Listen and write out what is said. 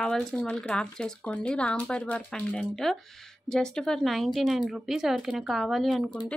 కావాల్సిన వాళ్ళు గ్రాబ్ చేసుకోండి. Ram Parivar pendant just for 99 rupees. ఎవరికైనా కావాలి అనుకుంటే.